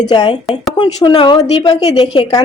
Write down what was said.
যায়। তখন সোনাও দীপাকে দেখে।